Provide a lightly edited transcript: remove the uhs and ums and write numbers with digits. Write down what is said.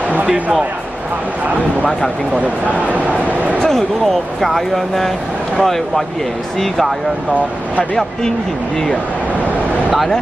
唔掂喎，老闆隔離經過啫。即係佢嗰個咖央咧，佢係話椰絲咖央多，係比較偏甜啲嘅。但係咧。